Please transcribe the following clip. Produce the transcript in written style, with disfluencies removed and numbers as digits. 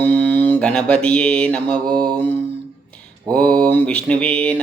கணபதியே நம ஓம். ஓம் விஷ்ணுவே.